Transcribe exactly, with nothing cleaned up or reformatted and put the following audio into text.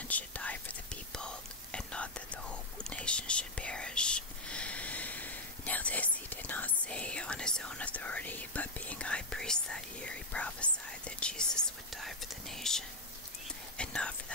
Should die for the people, and not that the whole nation should perish. Now this he did not say on his own authority, but being high priest that year, he prophesied that Jesus would die for the nation, and not for